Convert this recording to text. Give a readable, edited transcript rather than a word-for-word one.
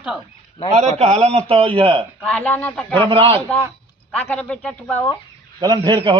अरे कहला ना तो यह कहला ना तो धर्मराज। का करे बेटा तू हो? कहलन ढेर का।